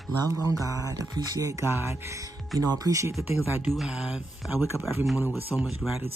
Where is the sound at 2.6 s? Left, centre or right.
Right.